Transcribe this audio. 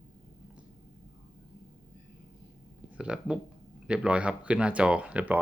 เสร็จแล้วปุ๊บเรียบร้อยครับ ขึ้นหน้าจอเรียบร้อย